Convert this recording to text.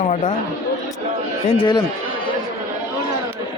అన్నమాట. ఏం చేయలేం.